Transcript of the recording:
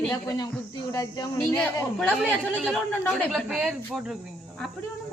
கொஞ்சம் குத்தி விடாச்சா. நீங்க புள்ள சொல்ல சொல்ல ஒண்ணு இதுக்குள்ள பேர் போட்டிருக்கீங்களா? அப்படி ஒண்ணும்.